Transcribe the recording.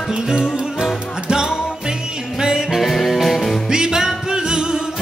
Be-bop-a-lula, I don't mean maybe. Be-bop-a-lula.